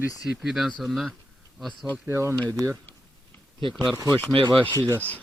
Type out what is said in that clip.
CP'den sonra asfalt devam ediyor. Tekrar koşmaya başlayacağız.